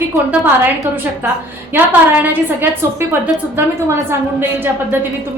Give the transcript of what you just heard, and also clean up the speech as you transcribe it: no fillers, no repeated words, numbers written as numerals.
कोणतं पारायण करू शकता. या पारायणाची सगळ्यात सोपी पद्धत सुद्धा मी तुम्हाला सांगून देईल, ज्या पद्धतीने तुम्ही.